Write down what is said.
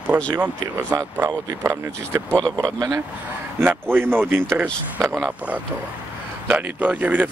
Прозивам, тие го знаат правото и правниот систем подобро од мене, на кој им е од интерес да го направат ова. Дали тоа ќе биде